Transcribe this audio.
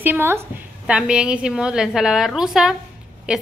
También hicimos la ensalada rusa.